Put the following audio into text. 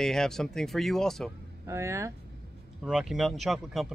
They have something for you also. Oh yeah? The Rocky Mountain Chocolate Company.